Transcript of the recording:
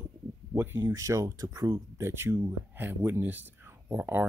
What can you show to prove that you have witnessed or are